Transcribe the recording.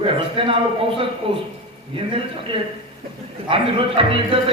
रस्त्याने आलो, पाऊसच पाऊस, येऊन दिले चॉकलेट. आम्ही रोज चॉकलेट देतो.